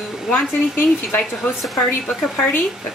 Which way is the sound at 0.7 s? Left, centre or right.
Left.